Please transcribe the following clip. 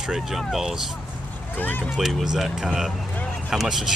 Straight jump balls go incomplete. Was that kind of how much did